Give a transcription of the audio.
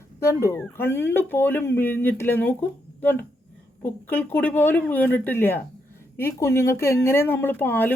ഇതുണ്ടോ, കണ്ണ് പോലും വീഴിഞ്ഞിട്ടില്ല. നോക്കൂ, ഇതുണ്ടോ, പുക്കിൾ കൂടി പോലും വീണിട്ടില്ല. ഈ കുഞ്ഞുങ്ങൾക്ക് എങ്ങനെ നമ്മൾ പാല്